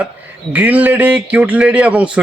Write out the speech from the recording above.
Green lady, cute lady এবং।